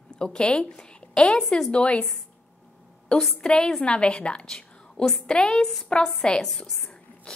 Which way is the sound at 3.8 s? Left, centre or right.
Left.